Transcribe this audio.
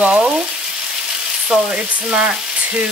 Go, so it's not too